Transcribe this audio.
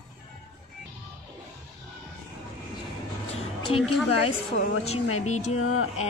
Thank you guys for watching my video.